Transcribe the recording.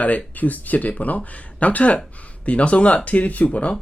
တဲ့ fuse ဖြစ်တယ်ပေါ့နော်နောက်ထပ်ဒီနောက်ဆုံးက tail fuse ပေါ့နော်။